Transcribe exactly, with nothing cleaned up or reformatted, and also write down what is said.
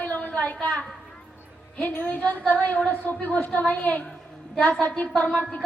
म्हणजे ऐका, हे नियोजन करणं एवढं सोपी गोष्ट नाहीये. त्यासाठी परमार्थिक.